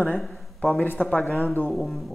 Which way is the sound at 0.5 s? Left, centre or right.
Left.